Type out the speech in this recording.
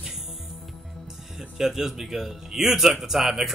Yeah, just because you took the time to